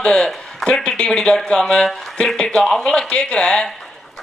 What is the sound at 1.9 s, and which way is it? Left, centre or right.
Speech, centre.